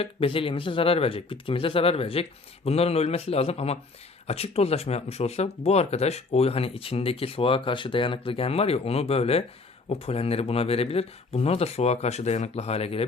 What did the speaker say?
Bezelyemize zarar verecek, bitkimize zarar verecek. Bunların ölmesi lazım ama açık tozlaşma yapmış olsa bu arkadaş o hani içindeki soğuğa karşı dayanıklı gen var ya, onu böyle o polenleri buna verebilir. Bunlar da soğuğa karşı dayanıklı hale gelebilir.